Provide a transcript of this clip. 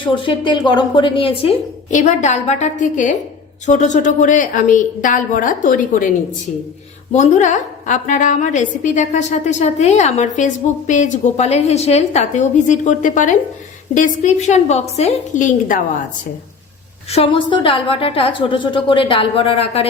সর্ষের তেল গরম করে নিয়েছি। এবার ডাল বাটার থেকে ছোট ছোট করে আমি ডাল বড়া তৈরি করে নিচ্ছি। বন্ধুরা, আপনারা আমার রেসিপি দেখার সাথে সাথে আমার ফেসবুক পেজ গোপালের হেসেল, তাতেও ভিজিট করতে পারেন। ডেসক্রিপশন বক্সে লিংক দেওয়া আছে। সমস্ত ডাল বাটাটা ছোট ছোট করে ডাল বড়ার আকারে।